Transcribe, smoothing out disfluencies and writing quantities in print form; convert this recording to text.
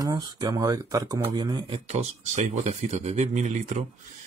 Que vamos a ver tal como vienen estos 6 botecitos de 10 mililitros.